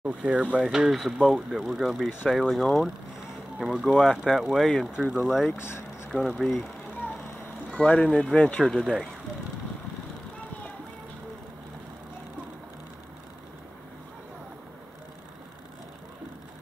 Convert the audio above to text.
Okay, everybody, here's the boat that we're going to be sailing on, and we'll go out that way and through the lakes. It's going to be quite an adventure today.